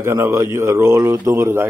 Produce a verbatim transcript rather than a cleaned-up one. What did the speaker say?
Kana role तुम।